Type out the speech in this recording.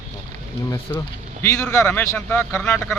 ನಿಮ್ಮ ಹೆಸರು? ಬಿ ದುರ್ಗಾ ರಮೇಶ್ ಅಂತ, ಕರ್ನಾಟಕ.